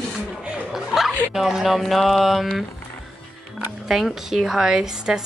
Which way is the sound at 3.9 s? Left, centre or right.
Centre.